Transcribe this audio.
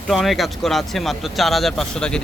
স্টোনের কাজ করা আছে, মাত্র 4500 টাকা।